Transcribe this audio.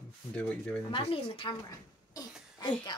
You can do what you're doing. I'm angling the camera. There we go.